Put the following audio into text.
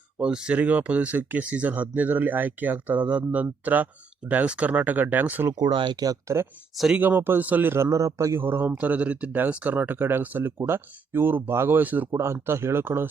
ಒಂದು ಸರಿಗಮಪದಕ್ಕೆ ಸೀಸನ್ 15ರಲ್ಲಿ ಆಯ್ಕೆ ಆಗ್ತಾರೆ. ಅದಾದ ನಂತರ ಡ್ಯಾನ್ಸ್ ಕರ್ನಾಟಕ ಡ್ಯಾನ್ಸಲ್ಲೂ ಕೂಡ ಆಯ್ಕೆ ಆಗ್ತಾರೆ. ಸರಿಗಮಪದಲ್ಲಿ ರನ್ನರ್ ಅಪ್ ಆಗಿ ಹೊರಹೊಮ್ಮತಾರೆ. ಅದೇ ರೀತಿ ಡ್ಯಾನ್ಸ್ ಕರ್ನಾಟಕ ಡ್ಯಾನ್ಸಲ್ಲಿ ಕೂಡ ಇವರು ಭಾಗವಹಿಸಿದ್ರು ಕೂಡ ಅಂತ ಹೇಳ್ಕೊಳೋ.